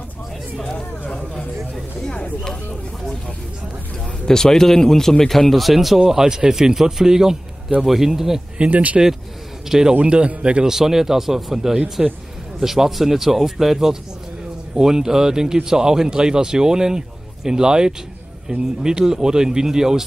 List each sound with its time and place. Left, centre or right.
0.7 s a sound: left
2.4 s speech: centre
4.3 s speech: centre
5.9 s speech: centre
8.5 s speech: right
9.7 s speech: centre
9.9 s a man's voice: right
10.7 s speech: centre